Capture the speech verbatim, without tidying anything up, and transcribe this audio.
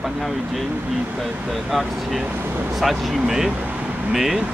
Wspaniały dzień i te, te akcje sadzimy my.